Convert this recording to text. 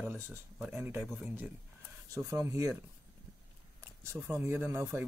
Paralysis or any type of injury. So from here the nerve fiber.